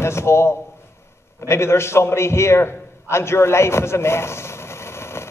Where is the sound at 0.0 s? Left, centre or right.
Left.